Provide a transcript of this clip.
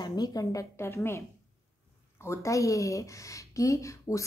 semiconductor में होता ये है कि उस